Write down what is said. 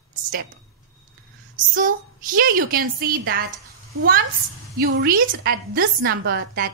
Step. So here you can see that once you reach at this number, that